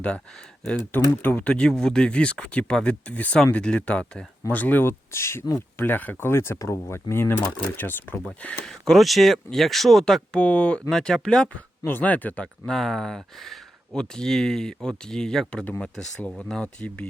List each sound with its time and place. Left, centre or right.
0.9 s speech: left
4.4 s speech: left
8.6 s speech: centre
10.4 s speech: centre
11.9 s speech: left
12.6 s speech: centre